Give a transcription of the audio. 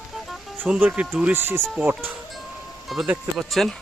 সুন্দর একটি tourist spot আপনারা দেখতে পাচ্ছেন।